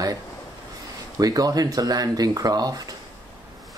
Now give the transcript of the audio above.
We got into landing craft.